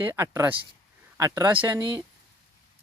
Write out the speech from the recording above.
1800, 1800 आणि.